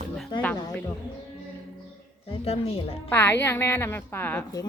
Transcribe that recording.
ใส่หลายดอก ใส่ตำนี่แหละ ปลาอย่างแน่น่ะแม่ปลา ปลาเข็ง